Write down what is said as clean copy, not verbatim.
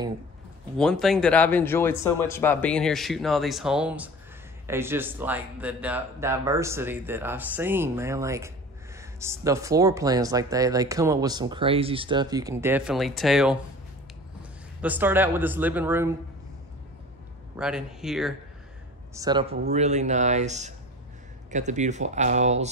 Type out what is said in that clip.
One thing that I've enjoyed so much about being here shooting all these homes is just like the diversity that I've seen, man. Like the floor plans, like they come up with some crazy stuff. You can definitely tell. Let's start out with this living room right in here. Set up really nice. Got the beautiful owls.